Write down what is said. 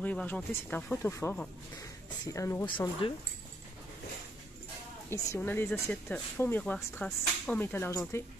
Ou argenté, c'est un photophore. C'est 1,102 €. Ici, on a les assiettes fond miroir strass en métal argenté.